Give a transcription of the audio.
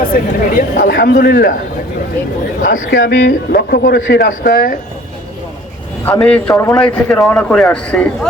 আলহামদুলিল্লাহ, আজকে আমি লক্ষ্য করেছি রাস্তায়, আমি চরমোনাই থেকে রওনা করে আসছি।